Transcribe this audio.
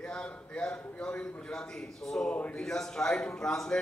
They are pure in Gujarati, so we just try to translate.